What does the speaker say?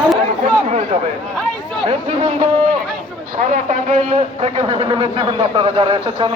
কঠিন হয়ে যাবে। নেতৃবৃন্দ, সারা টাঙ্গাইল থেকে বিভিন্ন নেতৃবৃন্দ আপনারা যারা এসেছেন।